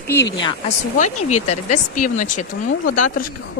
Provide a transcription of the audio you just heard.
Півдня, а сьогодні вітер йде з півночі, тому вода трошки.